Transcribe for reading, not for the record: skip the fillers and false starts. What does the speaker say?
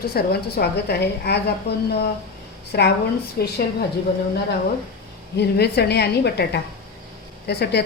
सर्वांचं स्वागत आहे. आज आपण श्रावण स्पेशल भाजी बनवणार आहोत, हिरवे चणे आणि बटाटा. त्यासाठी.